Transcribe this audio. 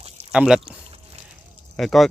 Âm lịch. Rồi coi.